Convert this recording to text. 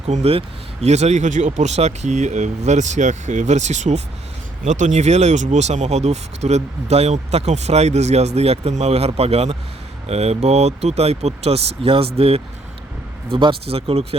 Sekundy. Jeżeli chodzi o Porszaki w wersji SUV, no to niewiele już było samochodów, które dają taką frajdę z jazdy jak ten mały Harpagan, bo tutaj podczas jazdy, wybaczcie za kolokwializm,